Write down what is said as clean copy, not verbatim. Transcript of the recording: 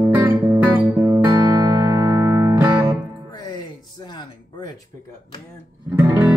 Great sounding bridge pickup, man.